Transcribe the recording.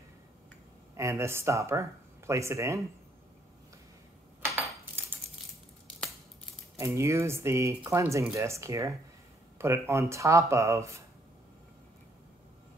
And this stopper, place it in, and use the cleansing disc here, put it on top of